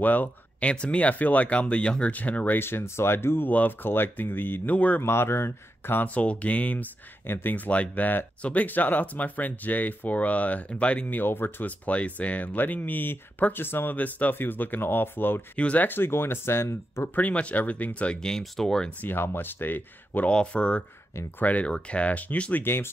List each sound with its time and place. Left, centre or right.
0.0 s speech: left
5.0 s speech: left
6.0 s speech: centre
15.5 s speech: centre; by 17.1 s left
17.1 s speech: left
18.9 s speech: left
20.2 s speech: centre; by 22.8 s left